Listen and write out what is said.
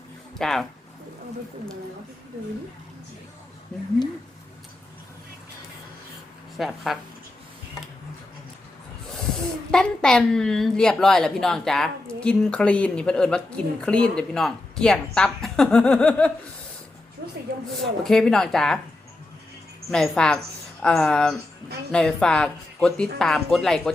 จ้า เอาไปสุ่มอะไรวะดูดิ อื้อหือแซ่บครับแต้นแตนเรียบร้อยแล้วพี่น้องจ๋ากินคลีนนี่เพิ่นเอิ้นว่ากินคลีนจ้ะพี่น้องเกลี้ยงตับ ชุดสีชมพูเหรอ โอเคพี่น้องจ๋าหน่อยฝากกดติดตามกดไลค์กด